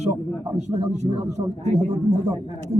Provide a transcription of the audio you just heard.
250 টাকা, 250 টাকা, 250, 3000, 3000।